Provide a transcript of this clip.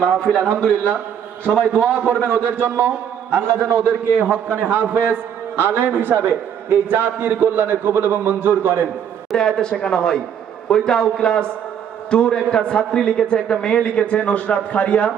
মাহফিল আলহামদুলিল্লাহ। সবাই দোয়া করবেন ওদের জন্য, আল্লাহ যেন ওদেরকে হক্কানি হাফেজ আলেম হিসাবে এই জাতির কল্যাণে কবুল এবং মঞ্জুর করেন। হেদায়েতে শেখানো হয়, ওইটাও ক্লাস 2-র একটা ছাত্রী লিখেছে, একটা মেয়ে লিখেছে, নুসরাত খারিয়া।